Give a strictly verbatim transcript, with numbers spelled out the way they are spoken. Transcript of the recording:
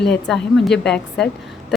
लिहायचं आहे, म्हणजे बॅक साईड. तर.